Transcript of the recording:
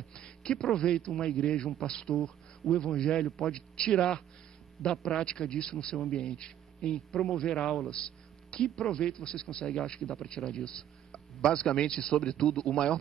Que proveito uma igreja, um pastor, o evangelho pode tirar da prática disso no seu ambiente, em promover aulas? Que proveito vocês conseguem, acham que dá para tirar disso? Basicamente, sobretudo, o maior